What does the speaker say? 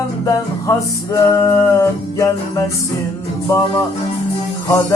Hasret gelmesin bana. Kader.